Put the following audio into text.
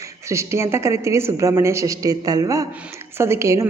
ಸೃಷ್ಟಿ ಅಂತ ಕರಿತೀವಿ, ಸುಬ್ರಹ್ಮಣ್ಯ ಷಷ್ಠಿ ಇತ್ತಲ್ವ, ಸೊ ಅದಕ್ಕೇನು.